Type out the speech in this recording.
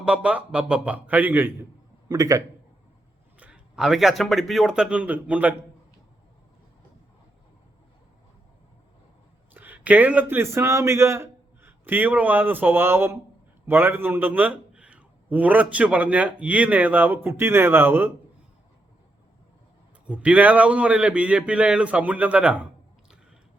ബബ്ബ ബബ്ബ കഴിയും കഴിഞ്ഞു. മിടുക്കൻ. അതൊക്കെ അച്ഛൻ പഠിപ്പിച്ചു കൊടുത്തിട്ടുണ്ട് മുണ്ടൻ. കേരളത്തിൽ ഇസ്ലാമിക തീവ്രവാദ സ്വഭാവം വളരുന്നുണ്ടെന്ന് ഉറച്ചു പറഞ്ഞ ഈ നേതാവ്, കുട്ടി നേതാവ് എന്ന് പറയില്ല, BJPയിലെ അയാൾ സമുന്നതനാണ്.